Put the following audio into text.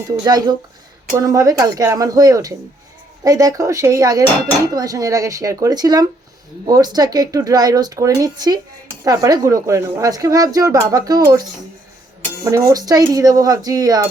কিন্তু যাই হোক, কোনোভাবে কালকে আর আমার হয়ে ওঠেনি। তাই দেখো সেই আগের মতনই তোমার সঙ্গে এর আগে শেয়ার করেছিলাম, ওটসটাকে একটু ড্রাই রোস্ট করে নিচ্ছি, তারপরে গুঁড়ো করে নেবো। আজকে ভাবছি ওর বাবাকেও ওটস মানে ওটসটাই দিয়ে দেবো ভাবছি।